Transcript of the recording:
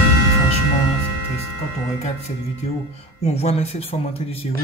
Franchement, c'est triste quand on regarde cette vidéo où on voit même cette femme en train de se